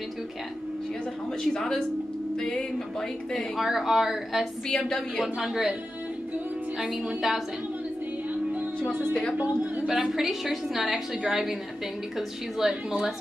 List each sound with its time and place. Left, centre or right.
1.4 s music: centre
3.5 s a woman's voice: centre
4.6 s music: centre
5.2 s a woman's voice: centre
6.9 s a woman's voice: centre
7.2 s a woman's voice: centre
9.8 s a woman's voice: centre